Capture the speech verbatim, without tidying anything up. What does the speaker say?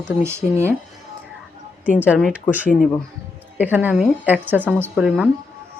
মতো মিশিয়ে নিয়ে তিন চার মিনিট কষিয়ে নেব। এখানে আমি এক চা চামচ পরিমাণ।